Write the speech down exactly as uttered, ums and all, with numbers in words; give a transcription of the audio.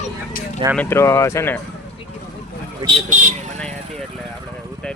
ત્યાં મિત્રો છે ને વિડીયો શૂટિંગની મનાઈ હતી, એટલે આપણે ઉતાર્યું.